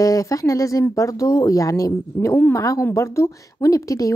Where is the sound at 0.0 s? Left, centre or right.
Left.